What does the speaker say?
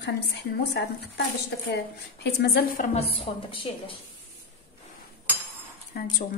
نمسح الموس عاد نقطع باش داك، حيت مازال الفرماج سخون داكشي علاش. ها نتوما.